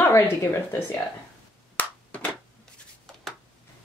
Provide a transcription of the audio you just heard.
Not ready to get rid of this yet.